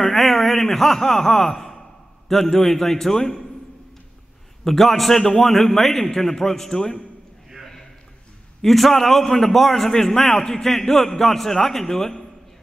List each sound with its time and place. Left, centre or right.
0.0 s a sound: centre
2.2 s a man's voice: centre
4.6 s a man's voice: centre
8.6 s a man's voice: centre